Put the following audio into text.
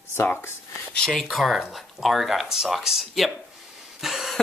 Socks. Shay Carl Argyle socks. Yep.